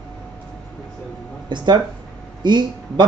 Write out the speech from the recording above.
Start y va.